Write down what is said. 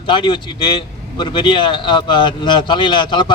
தாடி வச்சுக்கிட்டு ஒரு பெரிய தலையில் தலப்பா.